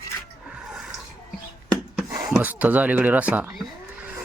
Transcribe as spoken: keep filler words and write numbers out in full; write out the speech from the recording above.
मस्त झाली इकडे रसा.